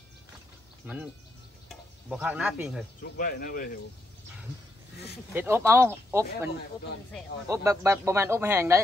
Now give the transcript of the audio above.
ມັນບໍ່ຄັກນະປີ້ງເຮີ້ຍ. ສຸກໄວ້ນະເວີຍ. ເຮັດອົບເອົາ ອົບມັນ ອົບແບບບໍ່ແມ່ນອົບແຫ້ງໃດ.